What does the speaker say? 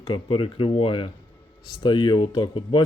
Перекриває, стає отак от, бачите.